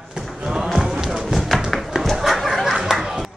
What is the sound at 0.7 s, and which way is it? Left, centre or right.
Run, centre.